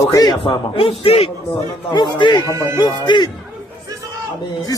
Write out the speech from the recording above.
Aw ka yafa a ma. Mufti, Mufti, Mufti.